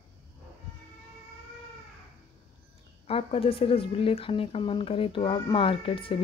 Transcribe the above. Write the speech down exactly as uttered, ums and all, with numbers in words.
आपका जैसे रसगुल्ले खाने का मन करे तो आप मार्केट से भी।